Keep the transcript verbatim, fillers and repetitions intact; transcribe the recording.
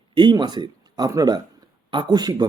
এই মাসে আপনারা আকস্মিকভাবে।